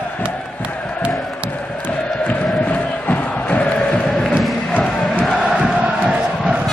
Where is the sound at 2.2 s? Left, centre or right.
Centre.